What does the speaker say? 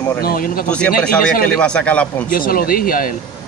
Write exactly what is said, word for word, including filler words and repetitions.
No, yo nunca Tú siempre sabías que le iba a sacar la ponzuña. Yo se lo dije a él.